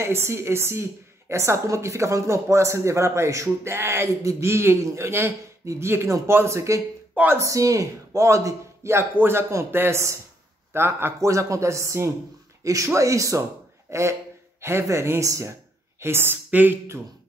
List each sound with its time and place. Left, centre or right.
0.0 s a man's voice: right